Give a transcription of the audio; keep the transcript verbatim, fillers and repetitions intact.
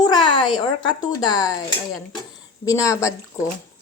Turay or katuday. Ayan. Binabad ko.